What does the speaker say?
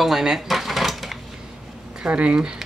In it, cutting.